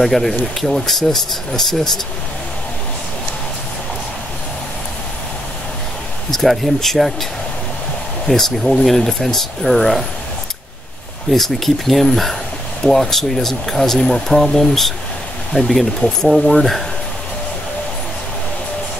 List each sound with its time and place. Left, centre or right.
0.0 s speech: centre
6.3 s speech: centre
8.3 s speech: centre
11.2 s speech: centre